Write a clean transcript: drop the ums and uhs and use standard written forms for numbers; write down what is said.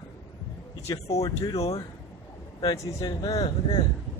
It's your Ford two-door, 1975. Look at that.